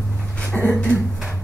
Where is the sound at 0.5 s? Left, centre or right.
Centre.